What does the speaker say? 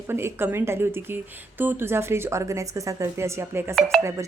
पण एक कमेंट आली होती की तू तुझा फ्रीज ऑर्गनाईज कसा करते, अशी आपल्या एका सबस्क्रायबर.